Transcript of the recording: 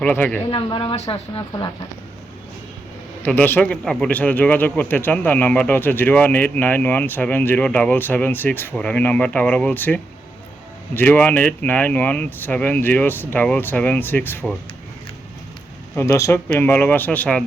খোলা থাকে? এই নাম্বার আমার সবসময় খোলা থাকে। তো দর্শক, আপুটির সাথে যোগাযোগ করতে চান, তার নাম্বারটা হচ্ছে 01891707764। আমি নাম্বারটা আবারও বলছি, 01891707764। তো দর্শক, প্রেম ভালোবাসা সাহায্য।